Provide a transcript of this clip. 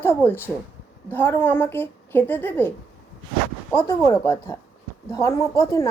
বলছো, ধর্ম আমাকে খেতে দেবে? কত বড় কথা! ধর্মপথে।